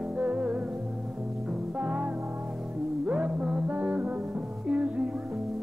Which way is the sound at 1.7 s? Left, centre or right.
Right.